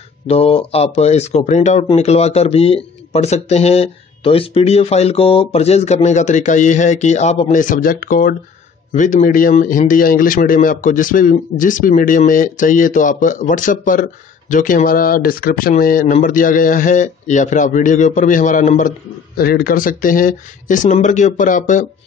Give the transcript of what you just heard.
तो आप इसको प्रिंट आउट निकलवा कर भी पढ़ सकते हैं। तो इस PDF file को परचेज़ करने का तरीका ये है कि आप अपने subject code with medium Hindi या इंग्लिश मीडियम में आपको जिस भी मीडियम में चाहिए तो आप व्हाट्सएप पर, जो कि हमारा डिस्क्रिप्शन में नंबर दिया गया है, या फिर आप वीडियो के ऊपर भी हमारा नंबर रीड कर सकते हैं। इस नंबर के ऊपर आप